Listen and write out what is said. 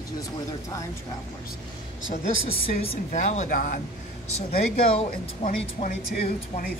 Where they're time travelers. So this is Susan Valadon. So they go in 2022,